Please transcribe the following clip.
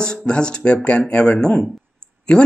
Worst webcam ever known. Even